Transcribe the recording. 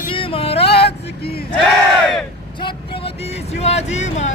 Maharaj की जय! छत्रपती शिवाजी.